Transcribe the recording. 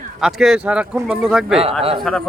আজকে সারাক্ষণ বন্ধ থাকবে? সারা।